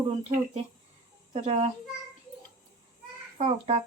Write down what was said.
उडून ठेवते. तर पावटा.